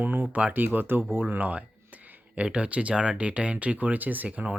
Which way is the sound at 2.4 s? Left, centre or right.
Right.